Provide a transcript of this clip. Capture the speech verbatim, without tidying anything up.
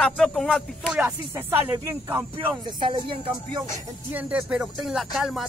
Rapeo con actitud y así se sale bien campeón. Se sale bien campeón, entiende, pero ten la calma.